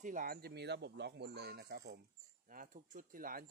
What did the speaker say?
ที่ร้านจะมีระบบล็อกหมดเลยนะครับผมนะทุกชุดที่ร้าน